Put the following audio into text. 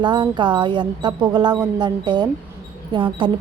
ఇంకా ఎంత పొగలాగా ఉందంటే.